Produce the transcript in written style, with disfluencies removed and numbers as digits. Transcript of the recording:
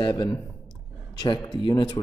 7. Check the units. We're